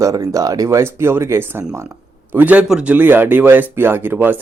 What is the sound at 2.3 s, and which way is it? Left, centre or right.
Speech, right.